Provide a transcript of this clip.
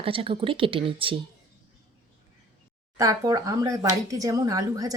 চাকা চাকা করে কেটে নিচ্ছি। তারপর আমরা বাড়িতে যেমন আলু ভাজা।